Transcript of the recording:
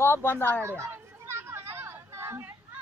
सबभन्दा अगाडि।